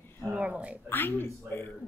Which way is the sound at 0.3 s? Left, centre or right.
Centre.